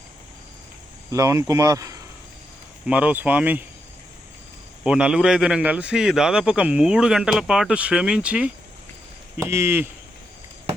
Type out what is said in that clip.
లవన్ కుమార్, మరో స్వామి, ఓ నలుగురు ఐదుగురం కలిసి దాదాపు ఒక 3 గంటల పాటు శ్రమించి ఈ